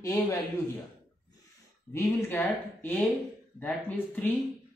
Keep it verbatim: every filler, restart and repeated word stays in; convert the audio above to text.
A value here. We will get A, that means three.